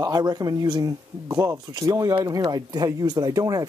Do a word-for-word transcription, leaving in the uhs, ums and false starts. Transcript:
I recommend using gloves, which is the only item here I use that I don't have.